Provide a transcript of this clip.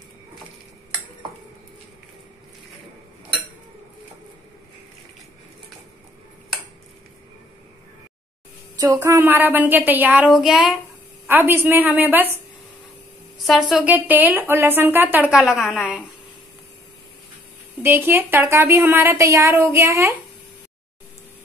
चोखा हमारा बनके तैयार हो गया है। अब इसमें हमें बस सरसों के तेल और लहसुन का तड़का लगाना है। देखिए तड़का भी हमारा तैयार हो गया है।